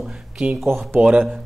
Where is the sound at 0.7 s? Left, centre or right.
Right.